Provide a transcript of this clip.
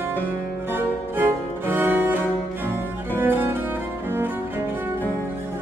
(no speech)